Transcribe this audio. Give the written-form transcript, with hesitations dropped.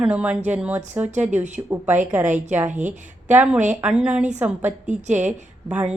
हनुमान जन्मोत्सवच्या दिवशी उपाय करायचे आहे. त्यामुळे अन्न आणि संपत्तीचे भांडार.